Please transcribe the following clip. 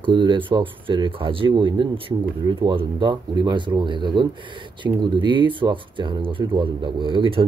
그들의 수학 숙제를 가지고 있는 친구들을 도와준다. 우리말스러운 해석은 친구들이 수학 숙제하는 것을 도와준다고요. 여기 전.